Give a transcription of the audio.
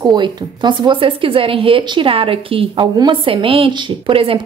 Biscoito. Então, se vocês quiserem retirar aqui alguma semente, por exemplo,